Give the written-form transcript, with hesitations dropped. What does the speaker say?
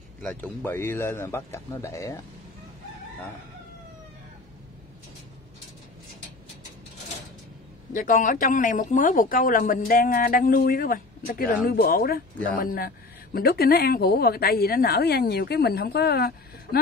Là chuẩn bị lên là bắt cặp nó đẻ. Đó. Và còn ở trong này một mớ bồ câu là mình đang nuôi các bạn, ta kêu là nuôi bộ đó. Là mình đút cho nó ăn phụ, và tại vì nó nở ra nhiều cái mình không có.